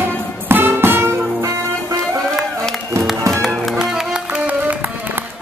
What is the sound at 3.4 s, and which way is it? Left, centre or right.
Music, centre.